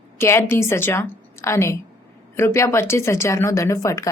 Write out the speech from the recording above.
કેદની સજા અને રૂપિયા 25,000નો દંડ ફટકાર્યો.